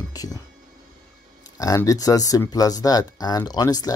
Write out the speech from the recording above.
Thank you. And it's as simple as that. And honestly,